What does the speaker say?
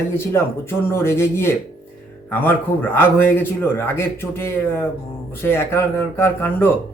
গিয়েছিলাম প্রচণ্ড রেগে গিয়ে, আমার খুব রাগ হয়ে গেছিলো, রাগের চোটে সে একাকার কাণ্ড।